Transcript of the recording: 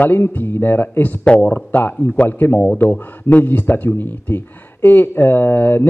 Valentiner esporta in qualche modo negli Stati Uniti. E